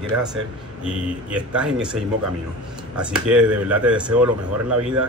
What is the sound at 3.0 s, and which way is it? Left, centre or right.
A man's voice, centre.